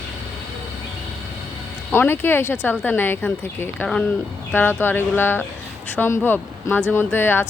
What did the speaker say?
অনেকে এসে চালতা নেয় এখান থেকে, কারণ তারা তো আর এগুলা সম্ভব মাঝে মধ্যে।